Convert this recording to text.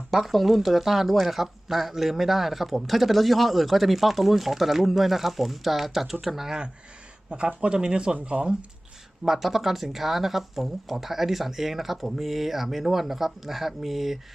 ปลั๊กตรงรุ่นโตโยต้าด้วยนะครับนะลืมไม่ได้นะครับผมถ้าจะเป็นรถยี่ห้ออื่นก็จะมีปลั๊กตรงรุ่นของแต่ละรุ่นด้วยนะครับผมจะจัดชุดกันมานะครับ ก็จะมีในส่วนของ บัตรรับประกันสินค้านะครับผมของไทยอดิสันเองนะครับ ผมมีmanual นะครับนะฮะมี